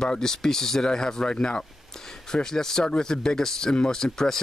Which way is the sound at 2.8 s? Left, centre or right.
Left.